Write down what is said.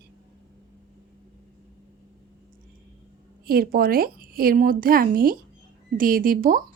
এরপরে এর মধ্যে আমি দিয়ে দিব।